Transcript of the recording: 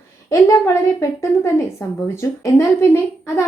എല്ലാം വളരെ പെട്ടെന്ന് തന്നെ സംഭവിച്ചു. എന്നാൽ പിന്നെ അത്.